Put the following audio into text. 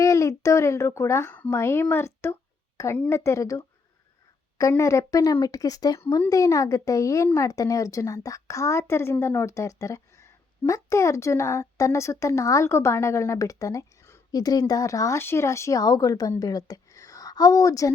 ಇದ್ದವರೆಲ್ಲರೂ ಕೂಡ ಮೈ ಮರೆತು ಕಣ್ಣು ತೆರೆದು ಕಣ್ಣ ರೆಪ್ಪೆನ ಮಿಟುಕಿಸದೆ ಮುಂದೇನಾಗುತ್ತೆ, ಏನು ಮಾಡ್ತಾನೆ ಅರ್ಜುನ ಅಂತ ಕಾತರದಿಂದ ನೋಡ್ತಾ ಇರ್ತಾರೆ. ಮತ್ತೆ ಅರ್ಜುನ ತನ್ನ ಸುತ್ತ 4 ಬಾಣಗಳನ್ನ ಬಿಡ್ತಾನೆ. ಇದರಿಂದ ರಾಶಿ ರಾಶಿ ಹಾವುಗಳು ಬಂದು ಬೀಳುತ್ತೆ. ಅವು ಜನ.